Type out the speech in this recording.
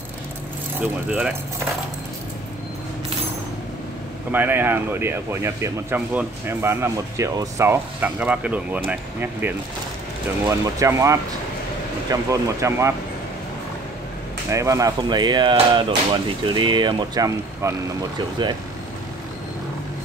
Rung ở giữa đấy. Cái máy này hàng nội địa của Nhật, điện 100V, em bán là 1,6 triệu, tặng các bác cái đổi nguồn này nhé, điện đổi nguồn 100W, 100V 100W. Đấy, bác nào không lấy đổi nguồn thì trừ đi 100, còn 1,5 triệu.